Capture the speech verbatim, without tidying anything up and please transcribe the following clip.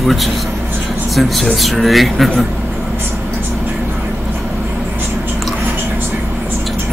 Which is since yesterday.